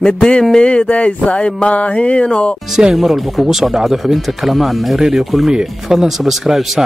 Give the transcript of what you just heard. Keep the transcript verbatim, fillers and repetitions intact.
Midii miidaysay maahino. Si ay mar walba kugu soo dhacdo xubinta Kalamaan ee Radio Kulmiye, fadlan sabskraib.